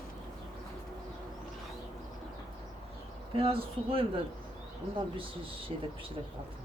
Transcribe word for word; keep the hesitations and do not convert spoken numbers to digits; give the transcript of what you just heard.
Ben azıcık su koyayım da ondan bir şey, şeyde pişirek altına.